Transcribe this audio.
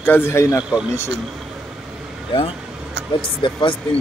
Kazi haina commission. Yeah, that's the first thing.